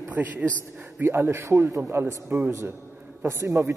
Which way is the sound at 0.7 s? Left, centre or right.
Right.